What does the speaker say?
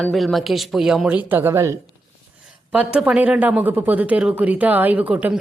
அன்பில் மகேஷ் பொய்யாமொழி தகவல். 10, 12ஆம் வகுப்பு பொதுத் தேர்வு குறித்த ஆய்வுக் கூட்டம்.